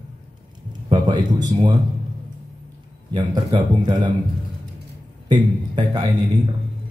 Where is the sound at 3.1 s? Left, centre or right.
Centre.